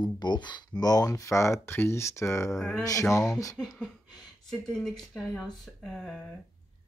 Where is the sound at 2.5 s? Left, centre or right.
Centre.